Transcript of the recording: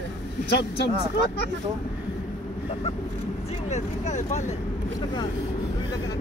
Jump, jump. Khat, ni, thum. Zing le, zing ka le pan le. Kita ka, lui le ka.